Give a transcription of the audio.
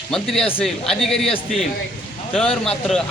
मंत्री असेल, अधिकारी असतील, तर मात्र.